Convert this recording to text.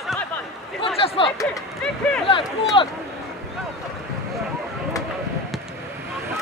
Come on, Jasper! Come on!